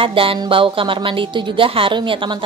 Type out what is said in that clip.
Dan bau kamar mandi itu juga harum ya teman-teman.